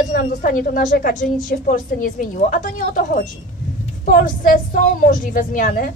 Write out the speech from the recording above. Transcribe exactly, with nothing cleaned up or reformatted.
Co nam zostanie, to narzekać, że nic się w Polsce nie zmieniło. A to nie o to chodzi. W Polsce są możliwe zmiany.